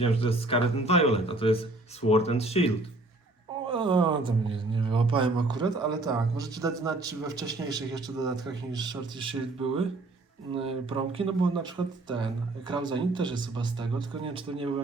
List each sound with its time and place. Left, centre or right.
0.0 s speech: centre
3.7 s speech: centre